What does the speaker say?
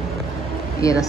ये।